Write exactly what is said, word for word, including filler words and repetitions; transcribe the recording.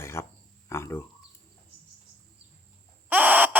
ครับเอาดู